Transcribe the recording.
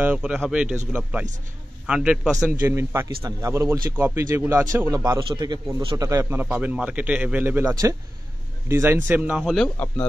করে হবে এই ড্রেসগুলোর প্রাইস। 100% জেনুইন পাকিস্তানি। আবারও বলছি, কপি যেগুলো আছে ওগুলো 1200 থেকে 1500 টাকায় আপনারা পাবেন, মার্কেটে অ্যাভেলেবেল আছে। ডিজাইন সেম না হলেও আপনার।